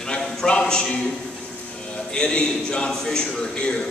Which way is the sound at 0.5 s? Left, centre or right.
Centre.